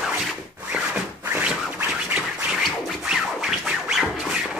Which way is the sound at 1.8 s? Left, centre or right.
Centre.